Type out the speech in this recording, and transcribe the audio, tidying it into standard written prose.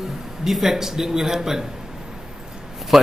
Defects that will happen. For